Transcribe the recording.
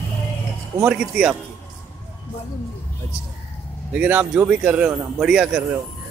उम्र कितनी है आपकी? मालूम नहीं। अच्छा, लेकिन आप जो भी कर रहे हो ना, बढ़िया कर रहे हो।